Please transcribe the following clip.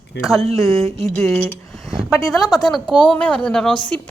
கல் இது. பட் இதெல்லாம் பார்த்தா எனக்கு கோவமே வருது. இந்த ருசி.